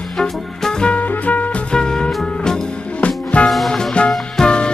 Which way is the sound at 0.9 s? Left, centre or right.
Left.